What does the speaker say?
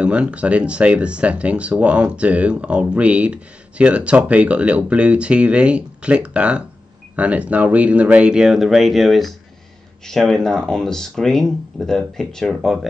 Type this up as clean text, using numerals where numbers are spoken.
Moment, because I didn't save the settings. So what I'll do, I'll read. See at the top here, you've got the little BlueTV. Click that, and it's now reading the radio, and the radio is showing that on the screen with a picture of